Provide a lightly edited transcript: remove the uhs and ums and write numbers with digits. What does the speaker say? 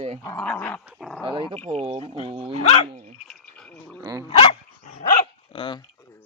อะไรครับผมอุ้ย เอา เอา